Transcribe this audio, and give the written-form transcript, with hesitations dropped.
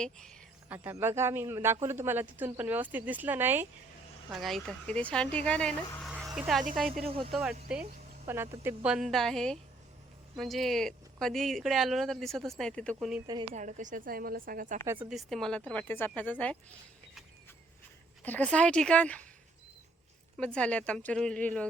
आता बघा, मी दाखवलं तुम्हाला तिथून, पण व्यवस्थित दिसलं नाही. बघा, इथं किती छान ठिकाण आहे ना. इथं आधी काहीतरी होतं वाटते, पण आता ते बंद आहे. म्हणजे कधी इकडे आलो ना तर दिसतच नाही तिथं कोणी. तर हे झाडं कशाचं आहे मला सांगा. चाफ्याचं दिसते मला तर वाटते, चाफ्याचंच आहे. तर कसं आहे ठिकाण? मग झाले आता आमचे रील रील.